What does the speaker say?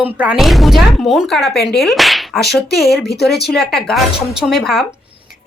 প্রাণের পূজা, মন কাড়া প্যান্ডেল। আর সত্যি এর ভিতরে ছিল একটা গা ছমছমে ভাব।